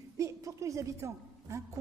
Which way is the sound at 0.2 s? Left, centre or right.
Right.